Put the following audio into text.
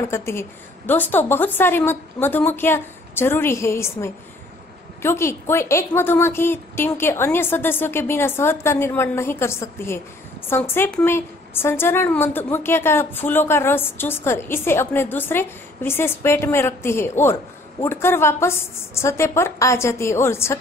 करती है। दोस्तों, बहुत सारी मधुमक्खियां जरूरी है इसमें, क्योंकि कोई एक मधुमक्खी टीम के अन्य सदस्यों के बिना शहद का निर्माण नहीं कर सकती है। संक्षेप में, संचरण मधुमक्खियां का फूलों का रस चूसकर इसे अपने दूसरे विशेष पेट में रखती है और उड़कर वापस सतह पर आ जाती है और।